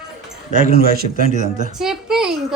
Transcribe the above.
Background voice చెప్తా అంటే ఇదంతా. చెప్పే ఇంకా.